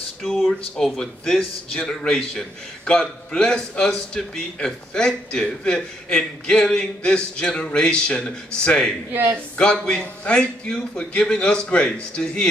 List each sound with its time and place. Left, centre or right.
0.8 s a man's voice: centre
9.1 s speech: right
9.6 s a man's voice: centre